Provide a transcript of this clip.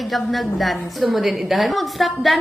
Gab nag-dance. Gusto mo din i-dance? Mag-stop dance.